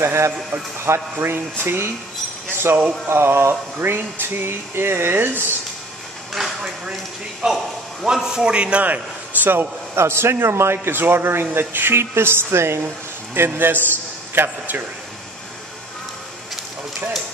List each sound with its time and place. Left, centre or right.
0.0 s a man's voice: right
2.5 s clink: right
3.1 s a man's voice: right
6.3 s a sound: centre
7.4 s a man's voice: centre
8.8 s a man's voice: right
9.9 s a man's voice: right
13.3 s a man's voice: right